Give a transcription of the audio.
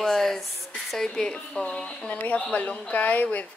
Was so beautiful. And then we have malunggay with